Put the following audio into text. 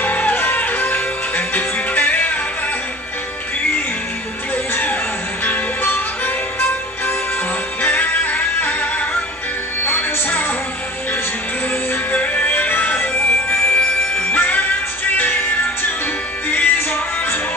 And if you ever need a place to hide, start now, run as hard as you can, girl. Run straight into these arms.